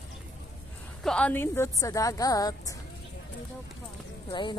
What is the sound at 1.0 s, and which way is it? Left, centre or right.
A woman's voice, centre.